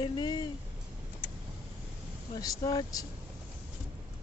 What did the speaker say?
Ini. Bastante.